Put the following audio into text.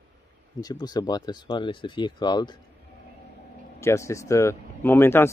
A început să bată soarele, să fie cald. Chiar se stă, momentan.